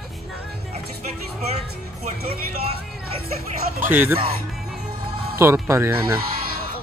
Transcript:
I just met these birds who are totally lost. I said, Şeýdip gutaryp barýar ine.